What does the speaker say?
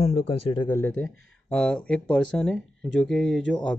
हम लोग कंसिडर कर लेते हैं। एक पर्सन है जो कि ये जो।